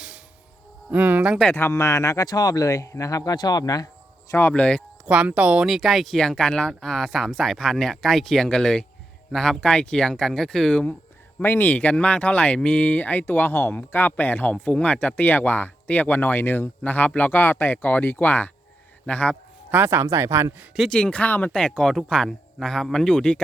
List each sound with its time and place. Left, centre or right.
0.9 s speech: right
1.5 s speech: left
2.2 s speech: left
3.3 s speech: left
4.3 s speech: left
4.5 s speech: centre
5.0 s speech: centre
5.6 s speech: centre
11.4 s speech: left
19.7 s speech: right
20.9 s speech: centre
21.5 s speech: centre